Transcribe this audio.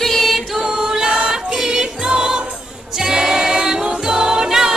Lahkih nog, čemu kdo.